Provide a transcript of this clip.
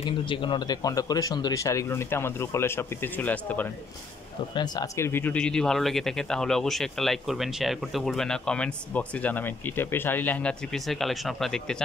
কিন্তু যে কোনোটাতে কন্ট্যাক্ট করে সুন্দরী শাড়িগুলো নিতে আমাদের রূপালয় শপটিতে চলে আসতে পারেন। তো ফ্রেন্ডস, আজকের ভিডিওটি যদি ভালো লেগে থাকে তাহলে অবশ্যই একটা লাইক করবেন, শেয়ার করতে ভুলবেন না, কমেন্টস বক্সে জানাবেন কী টাইপের শাড়ি, লেহেঙ্গা, থ্রি পিসের কালেকশন আপনারা দেখতে চান।